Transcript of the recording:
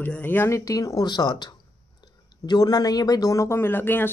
जाए, यानी 3 और 7 जोड़ना नहीं है भाई, दोनों को मिला के यहाँ।